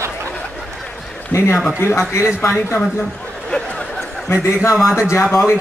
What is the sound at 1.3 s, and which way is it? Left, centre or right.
Speech, left.